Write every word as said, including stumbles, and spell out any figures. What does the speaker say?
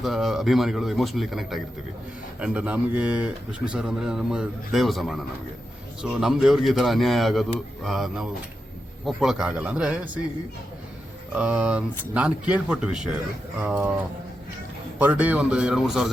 ಅಭಿಮಾನಿಗಳು emotionally connect ಆಗಿರ್ತೀವಿ. And ನಮಗೆ ವಿಷ್ಣು ಸರ್ ಅಂದರೆ ನಮ್ಮ ದೇವ್ರ ಸಮಾನ ನಮಗೆ. ಸೊ ನಮ್ಮ ದೇವ್ರಿಗೆ ಈ ಥರ ಅನ್ಯಾಯ ಆಗೋದು ಆ, ನಾವು ಒಪ್ಕೊಳ್ಳೋಕ್ಕಾಗಲ್ಲ. ಅಂದರೆ ಸಿ, ನಾನು ಕೇಳ್ಪಟ್ಟ ವಿಷಯ ಇದು. ಪರ್ ಡೇ ಒಂದು ಎರಡು ಮೂರು ಸಾವಿರ.